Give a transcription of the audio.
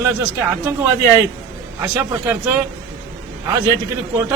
जसं काय आतंकवादी आहेत अशा प्रकारचं आज या ठिकाणी कोर्टात.